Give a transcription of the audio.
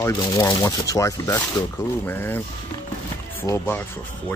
Probably been worn once or twice, but that's still cool, man. Full box for